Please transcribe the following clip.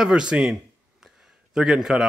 Ever seen. They're getting cut out.